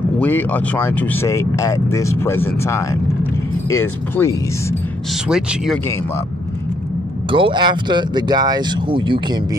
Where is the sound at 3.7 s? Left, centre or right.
Centre.